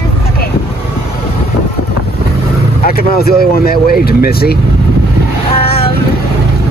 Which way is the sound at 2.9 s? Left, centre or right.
Left.